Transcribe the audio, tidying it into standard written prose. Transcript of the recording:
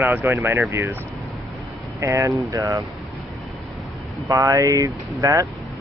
I was going to my interviews. And by that